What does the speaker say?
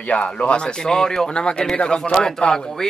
Ya, los accesorios, una maquinita el micrófono con todo dentro de la cobija.